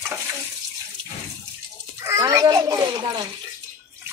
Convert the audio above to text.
কানে জল ঢুকে যাবে, দাঁড়া।